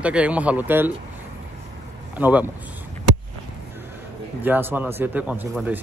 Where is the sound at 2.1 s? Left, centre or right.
Centre.